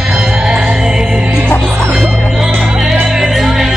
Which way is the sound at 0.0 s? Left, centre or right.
Centre.